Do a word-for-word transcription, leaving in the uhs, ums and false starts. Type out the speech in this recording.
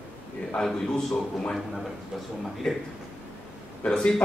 eh, algo iluso como es una participación más directa. Pero sí.